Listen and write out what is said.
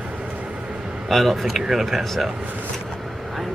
I don't think you're going to pass out.